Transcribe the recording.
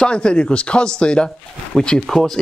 Sine theta equals cos theta, which of course